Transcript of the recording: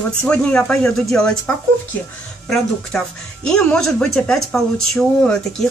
Вот сегодня я поеду делать покупки продуктов и, может быть, опять получу такие